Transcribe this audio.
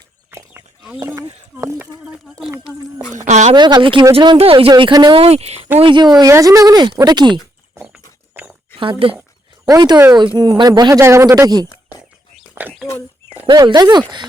আর আমি কালকে কি বলছিলাম তো, ওই যে ওইখানে ওই ওই যে ওই আছে না ওখানে, ওটা কি হাত দে, ওই তো মানে বসার জায়গা মতো, ওটা কি পোল, তাই তো?